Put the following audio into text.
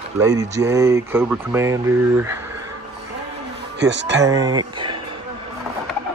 Lady J, Cobra Commander, Hiss Tank.